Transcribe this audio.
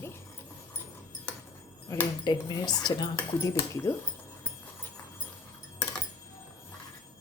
ನೋಡಿ, ಒಂದು 10 ಮಿನಿಟ್ಸ್ ಚೆನ್ನಾಗಿ ಕುದಿಬೇಕಿದು.